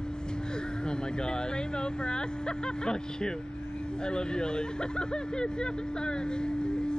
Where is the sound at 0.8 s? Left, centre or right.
Left.